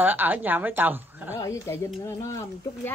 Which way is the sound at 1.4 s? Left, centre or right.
Centre.